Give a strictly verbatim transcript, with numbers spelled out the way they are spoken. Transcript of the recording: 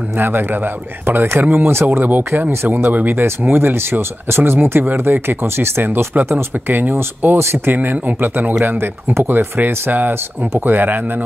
Nada agradable. Para dejarme un buen sabor de boca, mi segunda bebida es muy deliciosa. Es un smoothie verde que consiste en dos plátanos pequeños o, si tienen un plátano grande, un poco de fresas, un poco de arándano.